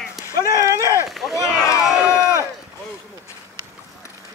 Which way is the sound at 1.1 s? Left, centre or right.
Centre.